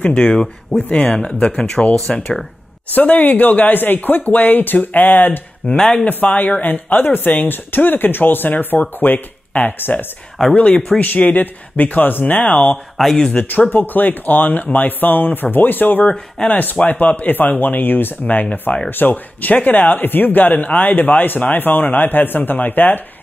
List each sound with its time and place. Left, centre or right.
0.1 s speech: centre
2.0 s speech: centre
2.9 s speech: left
5.8 s speech: centre
6.0 s speech: left
10.5 s speech: left
12.9 s speech: centre
13.3 s speech: left
16.1 s speech: left
16.8 s speech: left